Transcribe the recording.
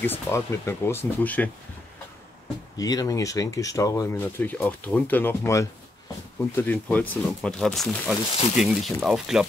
Bad mit einer großen Dusche, jede Menge Schränke, Stauräume natürlich auch drunter nochmal, unter den Polstern und Matratzen, alles zugänglich und aufklappbar.